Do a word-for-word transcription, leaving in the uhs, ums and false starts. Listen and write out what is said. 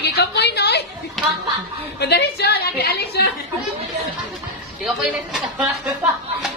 Gikapoy noy. Madali siya, lagi Alex siya. Gikapoy na siya.